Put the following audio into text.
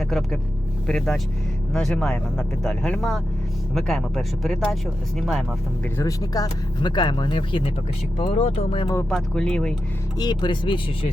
Коробки передач, нажимаємо на педаль гальма, вмикаємо першу передачу, знімаємо автомобіль з ручника, вмикаємо необхідний показчик повороту, у моєму випадку лівий, і, пересвідчившись.